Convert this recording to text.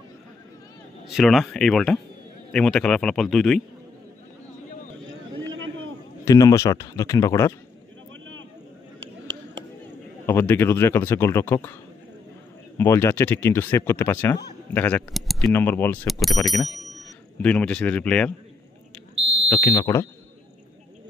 ছিল না এই বলটা। এই মুহূর্তে খেলার ফলাফল 2-2। 3 নম্বর শট দক্ষিণ বাঁকুড়ার। অপরদিকে রুদ্র একাদশের গোলরক্ষক, বল যাচ্ছে ঠিক কিন্তু সেভ করতে পারছে না। দেখা যাক 3 নম্বর বল সেভ করতে পারে কিনা। 2 নম্বর জার্সিদের প্লেয়ার দক্ষিণ বাঁকুড়ার।